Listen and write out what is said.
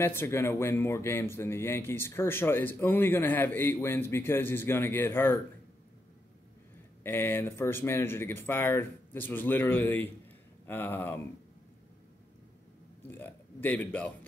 Mets are going to win more games than the Yankees. Kershaw is only going to have 8 wins because he's going to get hurt. And the first manager to get fired, this was literally David Bell.